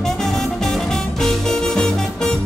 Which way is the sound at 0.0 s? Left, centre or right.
Centre.